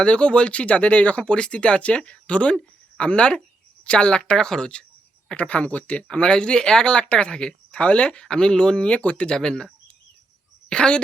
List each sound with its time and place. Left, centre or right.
0.0 s speech: left
1.2 s speech: left
5.4 s speech: left
6.1 s speech: left
8.9 s speech: left; by 9.6 s centre
10.7 s speech: left